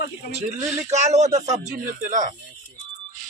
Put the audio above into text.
झिल्ली निकाल वो तो सब्जी में तेला।